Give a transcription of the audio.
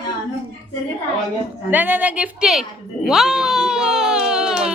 Gift.